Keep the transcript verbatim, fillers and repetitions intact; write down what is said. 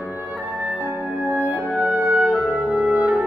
(no speech)